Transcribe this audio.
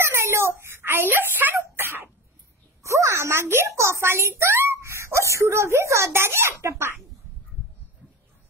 টানাইলো, আইলো শাহরুখ খান। ও আমাগের কপালে তো ও সুরভি জর্দারি একটা পান।